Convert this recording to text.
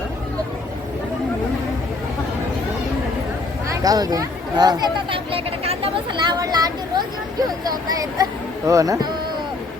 काय म्हणतो? हा. येतात आपल्याकडे, कांदा मसाला आवडला आणि रोज येऊन घेऊन जात आहेत. हो ना. हो.